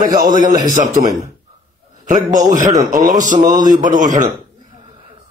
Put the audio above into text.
Annagaa odaygan la xisaabtamayna. Rag baa u xidhan oo 2 sannadood iyo badh u xidhan.